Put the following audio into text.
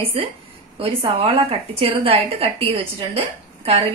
ഒരു സവാള ചെറുതായിട്ട് കട്ട് ചെയ്ത് വെച്ചിട്ടുണ്ട്. കറി.